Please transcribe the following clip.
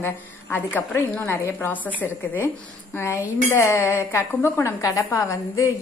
அதுக்கப்புறம் இன்னும் நிறைய ப்ராசஸ் இருக்குது. இந்த கும்பகோணம் கடப்பா வந்து